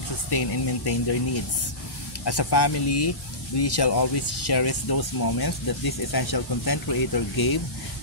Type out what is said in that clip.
Sustain and maintain their needs. As a family, we shall always cherish those moments that this essential content creator gave.